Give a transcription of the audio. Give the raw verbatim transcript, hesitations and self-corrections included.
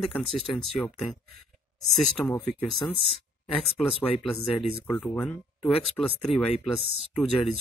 The consistency of the system of equations x plus y plus z is equal to one, two x plus three y plus two z is.